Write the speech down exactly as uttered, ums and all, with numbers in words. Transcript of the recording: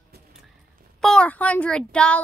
four hundred dollars.